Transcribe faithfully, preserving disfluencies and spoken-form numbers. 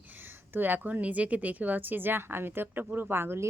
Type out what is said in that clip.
তো এখন নিজেকে দেখে ভাবছি, যা আমি তো একটা পুরো পাগলই।